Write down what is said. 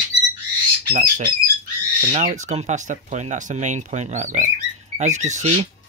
And that's it. So now it's gone past that point. That's the main point right there. As you can see,